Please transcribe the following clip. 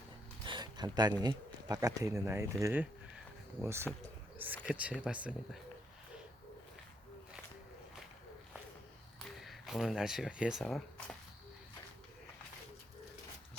간단히 바깥에 있는 아이들 모습 스케치 해봤습니다. 오늘 날씨가 개서.